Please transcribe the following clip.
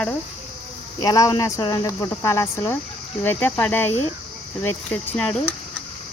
ఎలా ఉన్నాయో చూడండి బుడ్డకాలు అసలు. ఇవైతే పడాయి, ఇవైతే తెచ్చినాడు.